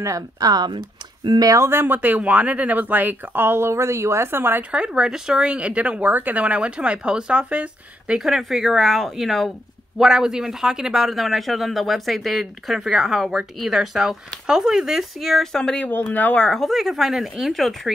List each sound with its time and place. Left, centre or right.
0.0 s speech: right
0.5 s speech: right
1.6 s speech: right
8.2 s a man's voice: centre
15.9 s speech: left
16.4 s a man's voice: centre